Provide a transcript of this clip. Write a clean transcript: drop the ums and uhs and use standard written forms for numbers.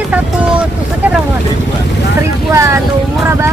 Satu tusuknya berapa, Mas? Seribuan. Tuh, murah banget.